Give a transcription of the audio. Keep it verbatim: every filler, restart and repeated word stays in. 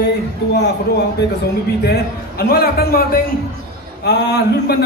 ตัวเขารวงไปกับสงมีปีเตอันว่าละตั้งมาเต็งอ่าลุ่นมัน.